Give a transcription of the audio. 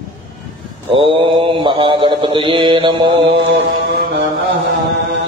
ॐ महागणपतये नमो।